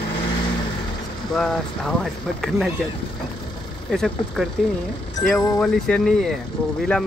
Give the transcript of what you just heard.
बस आवाज़ मत करना चाहती, ऐसा कुछ करती नहीं है। ये वो वाली शेरनी है, वो विला।